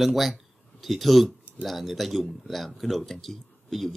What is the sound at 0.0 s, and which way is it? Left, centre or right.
Speech, centre.